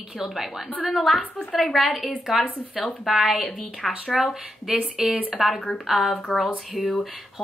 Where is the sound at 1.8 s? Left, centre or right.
Centre.